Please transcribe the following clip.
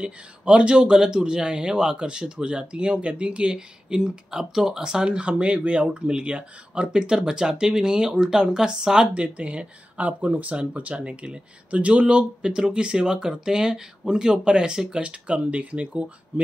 और जो गलत ऊर्जाएं हैं वो आकर्षित हो जाती हैं। वो कहती हैं कि इन अब तो आसान हमें वे आउट मिल गया, और पितर बचाते भी नहीं हैं, उल्टा उनका साथ देते हैं आपको नुकसान पहुंचाने के लिए। तो जो लोग पितरों की सेवा करते हैं उनके ऊपर ऐसे कष्ट कम देखने को।